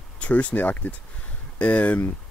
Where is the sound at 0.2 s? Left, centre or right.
Left.